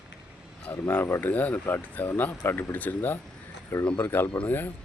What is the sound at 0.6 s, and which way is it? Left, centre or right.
Speech, left.